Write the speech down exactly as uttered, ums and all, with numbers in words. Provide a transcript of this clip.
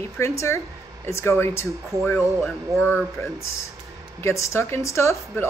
printer, it's going to coil and warp and get stuck in stuff, but